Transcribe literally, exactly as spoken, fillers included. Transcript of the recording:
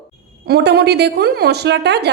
মোটামুটি দেখুন মশলাটা।